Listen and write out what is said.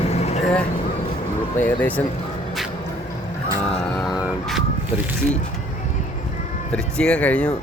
നമ്മളിപ്പോൾ ഏകദേശം തൃച്ചിയൊക്കെ കഴിഞ്ഞു.